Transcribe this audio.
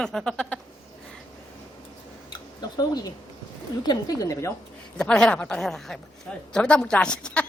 또 소고기 이렇게 하면 되겠네, 그죠? 이제 빨리 해라, 빨리, 빨리 해라. 좀 이따 먹자.